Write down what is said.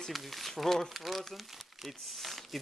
If it's frozen, it